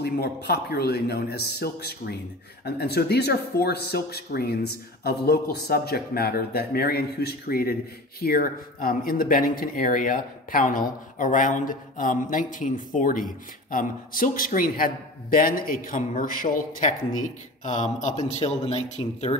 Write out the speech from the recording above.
More popularly known as silkscreen. And so these are four silkscreens of local subject matter that Marion Hoose created here in the Bennington area, Pownal, around 1940. Silkscreen had been a commercial technique up until the 1930s.